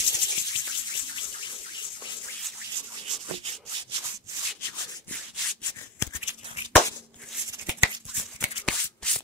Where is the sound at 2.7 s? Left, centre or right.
Right.